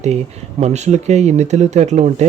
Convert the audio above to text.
మనుషులకే ఇన్ని తెలివితేటలు ఉంటే.